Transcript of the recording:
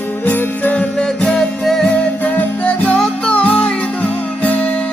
দূরে চলে যেতে যেতে যতই দূরে।